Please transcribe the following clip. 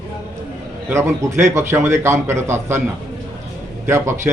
तर आपण कुठल्याही पक्षामध्ये काम करत असताना त्या पक्षा.